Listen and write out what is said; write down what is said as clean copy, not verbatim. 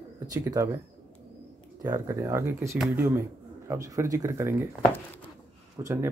अच्छी किताबें तैयार करें। आगे किसी वीडियो में आपसे फिर जिक्र करेंगे कुछ अन्य।